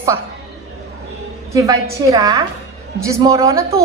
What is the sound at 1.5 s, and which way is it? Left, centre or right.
A woman's voice, centre.